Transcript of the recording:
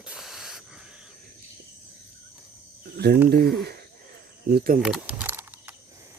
2 150.